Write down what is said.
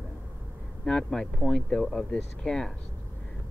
Not my point, though, of this cast.